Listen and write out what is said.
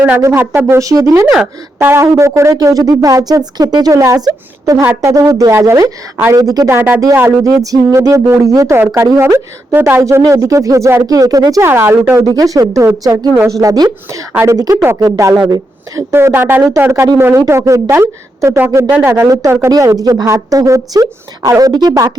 আগে ভাতটা বসিয়ে দিলে না তাড়াহুড়ো করে কেউ যদি বাই চান্স খেতে চলে আসে তো ভাতটা তবু দেওয়া যাবে। আর এদিকে ডাঁটা দিয়ে আলু দিয়ে ঝিঙে দিয়ে বড়ি দিয়ে তরকারি হবে, তো তাই জন্য এদিকে ভেজে আর কি রেখে দিয়েছি। আর আলুটা ওদিকে সেদ্ধ হচ্ছে আর কি মশলা দিয়ে। আর এদিকে টকের ডাল হবে। তো ডাঁটা আলুর তরকারি মানেই টকের ডাল, তো টকের ডাল, ডাঁটা আলুর তরকারি, আর এদিকে ভাত তো হচ্ছে। আর ওদিকে বাকি।